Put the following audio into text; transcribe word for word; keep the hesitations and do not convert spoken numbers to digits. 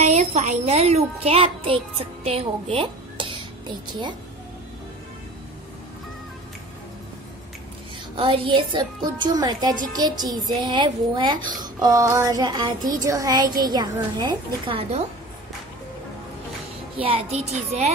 ये final look है, आप देख सकते होंगे, देखिए। और ये सब कुछ जो माता जी के चीजें हैं वो है, और आधी जो है ये यहाँ है, दिखा दो, ये आधी चीजें है।